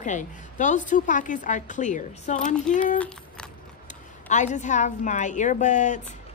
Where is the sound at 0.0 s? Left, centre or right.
Left.